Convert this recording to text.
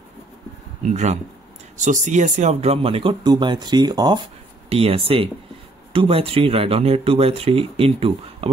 Drum. So CSA of drum भनेको 2 by 3 of TSA. 2 by 3, write down here 2 by 3 into अब।